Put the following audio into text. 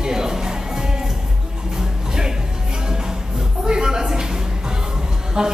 我可以攞兩先。